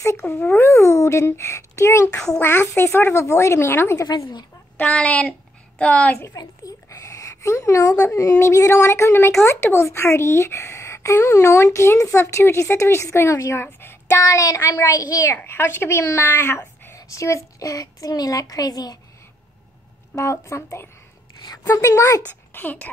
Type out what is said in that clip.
Like rude, and during class they sort of avoided me. I don't think they're friends with me anymore. Darling, they'll always be friends with you. I know, but maybe they don't want to come to my collectibles party. I don't know, and Candace left too. She said to me she's going over to your house. Darling, I'm right here. How she could be in my house? She was texting me like crazy about something. Something what? Can't tell.